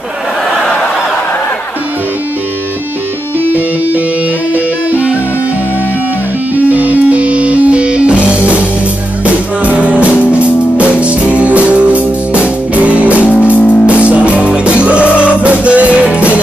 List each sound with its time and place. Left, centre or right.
4.6 s music: right
6.5 s music: right
13.2 s music: left
14.0 s music: right